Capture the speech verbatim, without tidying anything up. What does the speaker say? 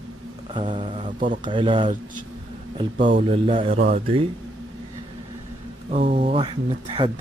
آه، طرق علاج البول اللا إرادي، وراح نتحدث.